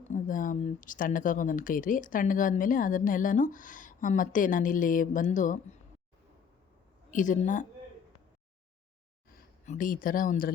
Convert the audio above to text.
ತಣ್ಣಗಾಗೋ ತನಕ ಇರಿ. ತಣ್ಣಗಾದ್ಮೇಲೆ ಅದನ್ನೆಲ್ಲನೂ ಮತ್ತೆ ನಾನಿಲ್ಲಿ ಬಂದು ಇದನ್ನು ನೋಡಿ ಈ ಥರ ಒಂದರಲ್ಲಿ.